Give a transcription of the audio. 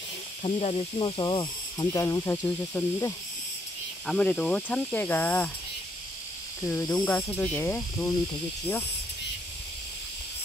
감자를 심어서 감자 농사 지으셨었는데 아무래도 참깨가 그 농가 소득에 도움이 되겠지요.